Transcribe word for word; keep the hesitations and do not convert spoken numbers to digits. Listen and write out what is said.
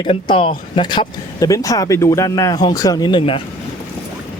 กันต่อนะครับ เดี๋ยวเบนพาไปดูด้านหน้าห้องเครื่องนิดหนึ่งนะ